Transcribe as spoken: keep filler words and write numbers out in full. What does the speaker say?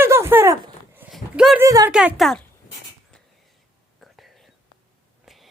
Dostlarım. Gördünüz arkadaşlar.